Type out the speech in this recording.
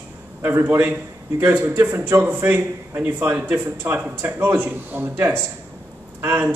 Everybody, you go to a different geography and you find a different type of technology on the desk. And